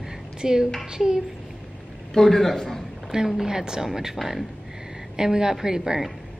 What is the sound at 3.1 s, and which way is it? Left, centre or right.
A woman's voice, centre.